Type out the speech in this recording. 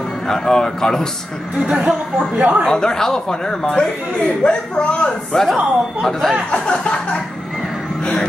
Oh, Carlos. Dude, they're hella far behind. Oh, they're hella far. Never mind. Wait for me. Wait for us. Well, no, how does that?